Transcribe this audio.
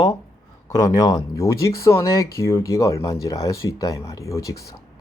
그러면 요 직선의 기울기가 얼마인지를 알 수 있다 이 말이에요. 요 직선.